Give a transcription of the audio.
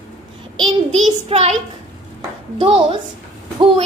In the strike, those who